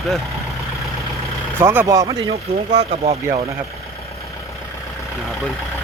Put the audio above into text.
เด้อ สองกระบอกมันจะยกสูงกว่ากระบอกเดียวนะครับ เบิ้ง